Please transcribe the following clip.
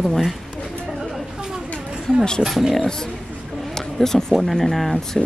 One. How much this one is? This one $4.99 too.